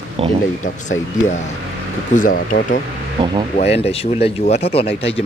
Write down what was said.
Ile itakusaidia kukuza watoto waende shule juu watoto wanahitaji.